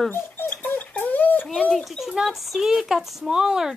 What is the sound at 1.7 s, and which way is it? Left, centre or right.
Speech, centre.